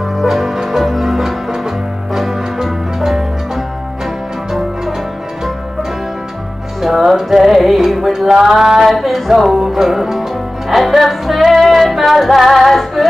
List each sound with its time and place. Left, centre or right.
0.2 s music: centre
6.8 s music: centre